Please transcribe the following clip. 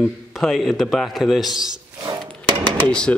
Plated the back of this piece.